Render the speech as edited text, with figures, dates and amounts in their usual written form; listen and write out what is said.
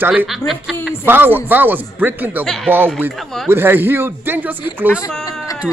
Charlie, Val was breaking the ball with her heel dangerously close to